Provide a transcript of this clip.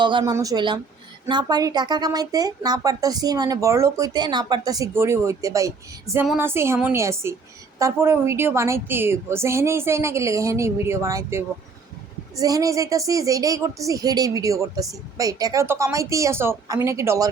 Blogger মানুষ হইলাম, না পারি টাকা কামাইতে, না পারতাছি মানে বড়লোক হইতে, না পারতাছি গরিব হইতে। ভাই যেমন আছি হেমনই আছি, তারপরে ভিডিও বানাইতেই হইব। যেহেনেই যাই না গেলে হেনেই ভিডিও বানাইতে হইব। যেহেনেই যাইতাছি, যেইটাই করতেছি সেইটাই ভিডিও করতেছি। ভাই টাকা তো কামাইতেই আসো, আমি নাকি ডলার।